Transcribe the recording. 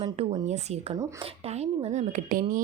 To 1 years இருக்கணும். Timing வந்து நமக்கு 10.